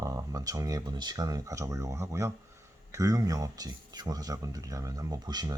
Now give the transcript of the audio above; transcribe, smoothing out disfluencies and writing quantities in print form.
한번 정리해보는 시간을 가져보려고 하고요. 교육영업직 종사자분들이라면 한번 보시면.